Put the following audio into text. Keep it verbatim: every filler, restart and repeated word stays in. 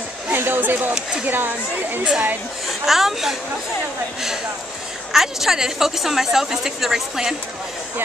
Kendall was able to get on the inside? Um, I just try to focus on myself and stick to the race plan. Yeah.